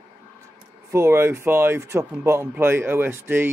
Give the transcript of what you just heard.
405 top and bottom plate OSD.